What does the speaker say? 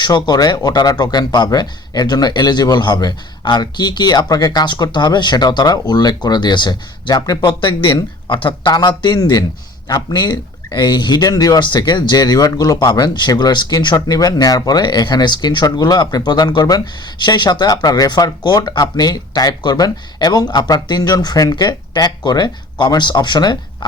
100 করে ওটারা টোকেন পাবে, এর জন্য এলিজিবল হবে। আর কি কি আপনাকে কাজ করতে হবে সেটাও তারা উল্লেখ করে দিয়েছে যে আপনি প্রত্যেক দিন অর্থাৎ টানা 3 দিন আপনি এই হিডেন রিওয়ার্ডস থেকে যে রিওয়ার্ডগুলো পাবেন সেগুলোর স্ক্রিনশট নেবেন, নেওয়ার পরে এখানে স্ক্রিনশটগুলো আপনি প্রদান করবেন, সেই সাথে আপনার রেফার কোড আপনি টাইপ করবেন এবং আপনার তিনজন ফ্রেন্ডকে ট্যাগ করে কমেন্টস অপশনে।